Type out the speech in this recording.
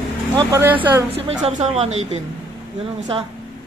Oh, pareha sir. Si Mike sabi sa 118. Yun ang isa.